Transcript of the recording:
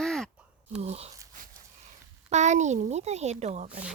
าก นี่ ป่านี่มีแต่เห็ดดอกอัน